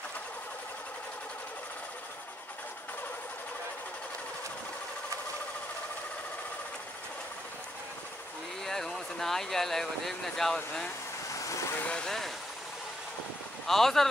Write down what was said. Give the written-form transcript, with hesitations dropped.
ये यार होश ना आई जाला है, देख नचावत हैं। आओ सर।